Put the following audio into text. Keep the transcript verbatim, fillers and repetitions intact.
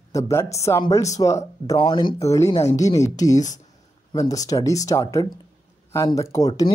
The blood samples were drawn in early nineteen eighties when the study started, and the cotinine